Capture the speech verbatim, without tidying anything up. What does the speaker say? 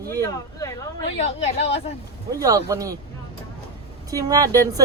ยิน เอื่อยแล้ว ไม่ยอกเอื่อยแล้ววะสัน ไม่หยอกวันนี้ ทีมงานแดนเซ